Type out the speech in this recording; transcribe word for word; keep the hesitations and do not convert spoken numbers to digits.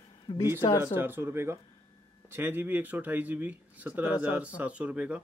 बीस हज़ार चार सौ रुपये का। छः जी बी एक सौ अट्ठाईस जी बी सत्रह हज़ार सात सौ रुपये का।